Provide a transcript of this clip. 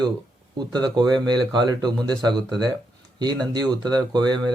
ಹುತ್ತದ ಕೊವೆಯ ಮೇಲೆ ಕಾಲಿಟ್ಟು ಮುಂದೆ ಸಾಗುತ್ತದೆ. ಈ ನಂದಿಯು ಹುತ್ತದ ಕೊವೆಯ ಮೇಲೆ.